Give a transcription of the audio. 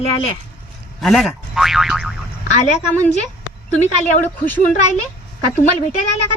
आल्या आल्या. आल्या का? आल्या का म्हणजे तुम्ही काल एवढं खुश होऊन राहिले का? तुम्हाला भेटायला आल्या का?